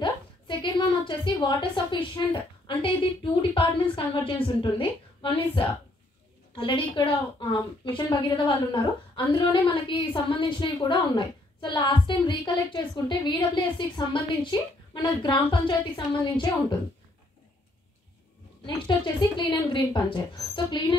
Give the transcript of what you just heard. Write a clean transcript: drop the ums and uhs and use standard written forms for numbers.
Second one వచ్చేసి water sufficient, అంటే ఇది 2 డిపార్ట్మెంట్స్ కన్వర్జెన్స్ ఉంటుంది. One is already ఇక్కడ మిషన్ భగీరథ వాళ్ళు ఉన్నారు, అందులోనే మనకి సంబంధించినవి కూడా ఉన్నాయి. So last time recollect చేసుకుంటే VWSCకి సంబంధించి మన గ్రామ పంచాయతీకి సంబంధించే ఉంటుంది. నెక్స్ట్ వచ్చేసి clean and green panchayat. So clean